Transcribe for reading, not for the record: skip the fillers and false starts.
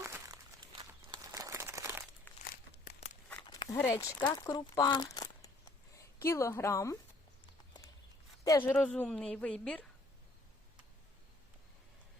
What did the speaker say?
Гречка крупа кілограм. Теж розумний вибір.